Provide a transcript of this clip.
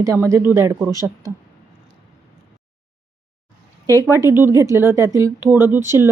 त्यामध्ये दूध ॲड करू शकता. एक वाटी दूध घेतलेलं, त्यातील थोडं दूध शिल्लक.